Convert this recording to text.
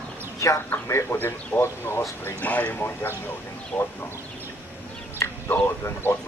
Як ми один одного сприймаємо, як ми один одного до один одного.